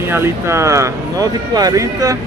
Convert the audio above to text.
Ali tá 9,40.